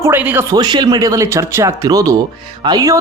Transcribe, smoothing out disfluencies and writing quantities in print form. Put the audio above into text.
ಕೂಡ ಇದೀಗ ಸೋಷಿಯಲ್ ಮೀಡಿಯಾದಲ್ಲಿ ಚರ್ಚೆ ಆಗ್ತಿರೋದು.